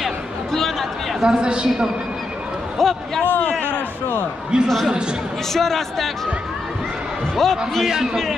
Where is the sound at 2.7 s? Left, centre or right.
Centre.